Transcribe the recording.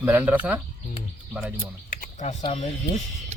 Blender আছে না, বানাই দিব না। কাঁচা আমের জুস।